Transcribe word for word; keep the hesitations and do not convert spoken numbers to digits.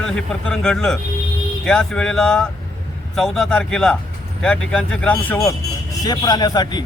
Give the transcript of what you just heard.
हे प्रकरण घडलं त्याच वेळेला चौदा तारखेला त्या ठिकाणचे ग्रामसेवक सेफ राहण्यासाठी.